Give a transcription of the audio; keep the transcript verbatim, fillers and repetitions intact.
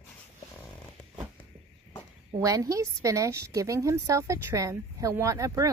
When he's finished giving himself a trim, he'll want a broom.